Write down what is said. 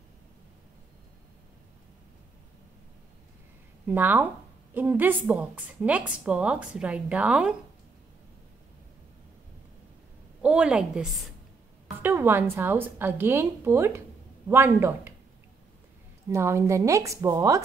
Now in this box, next box, write down O like this. After ones house, again put one dot. Now in the next box,